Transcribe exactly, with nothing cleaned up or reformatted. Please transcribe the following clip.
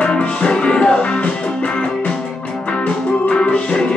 Shake it up. Shake it.